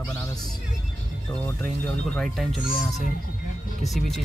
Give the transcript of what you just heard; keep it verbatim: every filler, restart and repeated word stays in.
बनारस। तो ट्रेन जो है बिल्कुल राइट टाइम चली है यहाँ से, किसी भी चीज़।